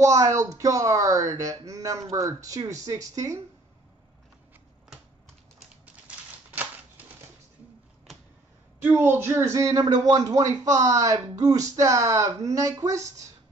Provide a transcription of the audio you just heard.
Wild card number 216. Dual jersey number to 125, Gustav Nyquist.